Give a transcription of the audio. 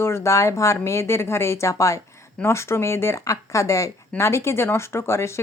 দোষ দায়ভার মেয়েদের ঘাড়েই চাপায়, নষ্ট মেয়েদের আখ্যা দেয়। নারীকে যে নষ্ট করে সে।